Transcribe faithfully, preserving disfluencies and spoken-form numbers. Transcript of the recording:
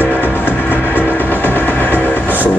For